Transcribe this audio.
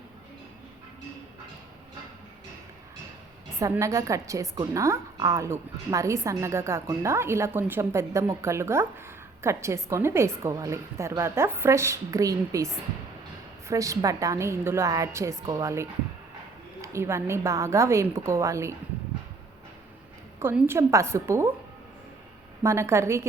సన్నగా కట్ చేసుకున్న ఆలు, మరీ సన్నగా కాకుండా ఇలా కొంచెం పెద్ద ముక్కలుగా కట్ చేసుకొని వేసుకోవాలి. తర్వాత fresh green peas, fresh బఠానీ ఇందులో యాడ్ చేసుకోవాలి. ఇవన్నీ బాగా వేంపుకోవాలి. కొంచెం పసుపు, మన కర్రీకి.